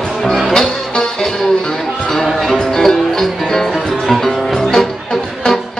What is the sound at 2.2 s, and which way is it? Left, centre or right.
Music, centre.